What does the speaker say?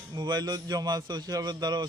মোবাইলত জমা আছে, ওসি সাহেবের দ্বারা।